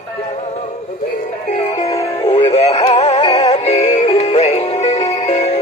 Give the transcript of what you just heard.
With a happy refrain.